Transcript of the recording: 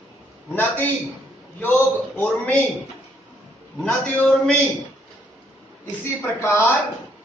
नदी योग उर्मी, नदी उर्मी। इसी प्रकार।